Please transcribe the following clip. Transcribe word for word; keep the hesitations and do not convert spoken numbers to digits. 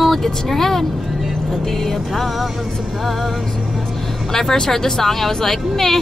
It gets in your head. But the applause, applause, applause. When I first heard the song, I was like, meh.